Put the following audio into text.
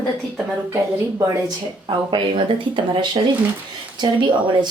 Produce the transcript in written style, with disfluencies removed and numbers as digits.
મદદથી તમારું કેલરી બળે છે. આ ઉપાયની મદદથી તમારા શરીરની ચરબી ઓગળે છે.